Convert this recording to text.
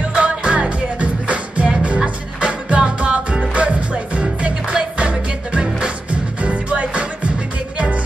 Lord, how I get in this position, and I should've never got involved in the first place. Second place, never get the recognition. See what you're doing to me, make me have to.